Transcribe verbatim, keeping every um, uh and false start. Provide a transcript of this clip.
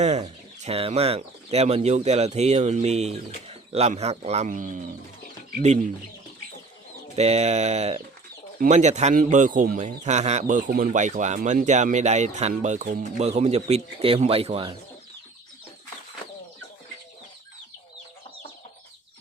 ช้ามาก แต่มันยกแต่ละทีมันมี ลำหักลำ ดิน แต่ มันจะทันเบอร์คมไหมถ้าหาเบอร์คมมันไวกว่า มันจะไม่ได้ทันเบอร์คม เบอร์คมมันจะปิดเกมไวกว่า